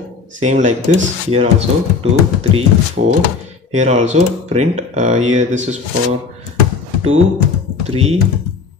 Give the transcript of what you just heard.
Same like this, here also 2 3 4, here also print, here this is for 2 3.